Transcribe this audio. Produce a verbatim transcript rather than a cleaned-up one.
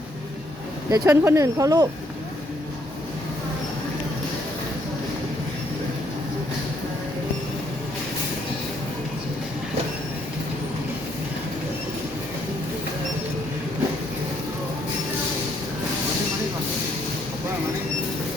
เดี๋ยวชนคนอื่นเขาลูก มานี่มานี่ก่อน มานี่.